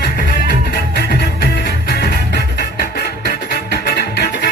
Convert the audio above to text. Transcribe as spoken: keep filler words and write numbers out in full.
(no speech)